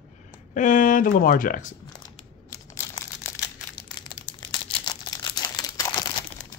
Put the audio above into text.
And a Lamar Jackson.